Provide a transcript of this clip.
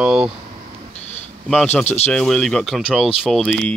Mounted onto the steering wheel, you've got controls for the